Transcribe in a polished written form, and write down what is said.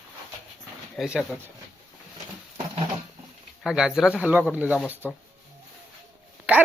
ह्याच्यातच हा गाजराचा हलवा करून देजा मस्त. काय?